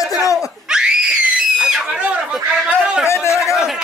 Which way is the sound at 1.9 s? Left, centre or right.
Right.